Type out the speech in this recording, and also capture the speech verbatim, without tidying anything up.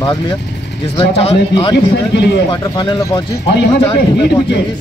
भाग लिया, जिसमें चार आठ टीमें क्वार्टर फाइनल में पहुंची और यहाँ चार टीमें पहुंचेंगी।